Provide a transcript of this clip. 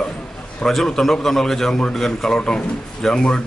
ప్రజలు తండోపతండాలుగా జగన్మోహన్ రెడ్డి గారిని కలవటం, జగన్మోహన్ రెడ్డి.